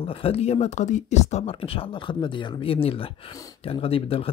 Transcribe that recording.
الله في هذه الايامات غادي يستمر ان شاء الله الخدمة ديالو بإذن الله، يعني غادي يبدا.